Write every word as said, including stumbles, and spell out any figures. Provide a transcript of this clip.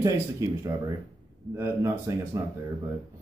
Taste the kiwi strawberry. Uh, not saying it's not there, but.